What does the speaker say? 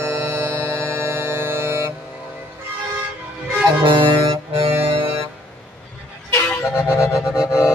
(no speech)